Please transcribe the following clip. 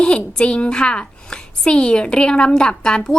เห็นจริงค่ะ 4. เรียงลำดับการพูด